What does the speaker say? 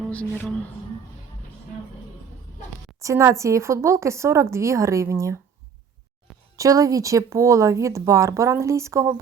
Розміром. Ціна цієї футболки 42 гривні. Чоловіче поло від Барбар англійського.